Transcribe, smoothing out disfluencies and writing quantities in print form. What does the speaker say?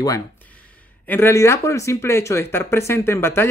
Y bueno, en realidad por el simple hecho de estar presente en batalla